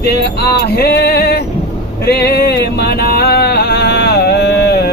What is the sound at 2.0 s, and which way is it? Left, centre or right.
Music, left.